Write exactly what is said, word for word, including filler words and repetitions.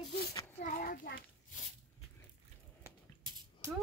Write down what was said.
تو.